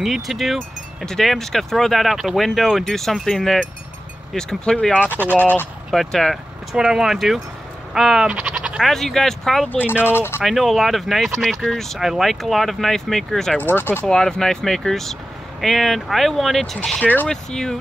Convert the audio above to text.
Need to do, and today I'm just gonna throw that out the window and do something that is completely off the wall, but it's what I want to do. As you guys probably know, I know a lot of knife makers. I like a lot of knife makers. I work with a lot of knife makers, and I wanted to share with you